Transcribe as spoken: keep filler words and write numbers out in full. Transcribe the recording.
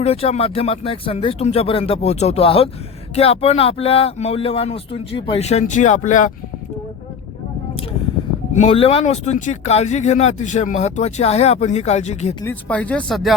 व्हिडिओच्या माध्यमातून एक संदेश तुमच्यापर्यंत पोहोचवतो आहोत की आपण आपल्या मौल्यवान वस्तूंची, पैशांची, आपल्या मौल्यवान वस्तूंची काळजी घेणं अतिशय महत्त्वाची आहे. आपण ही काळजी घेतलीच पाहिजे. सध्या.